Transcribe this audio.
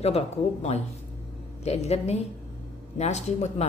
ربع كوب مي لأن اللبنة ناشفة ومتماسكة.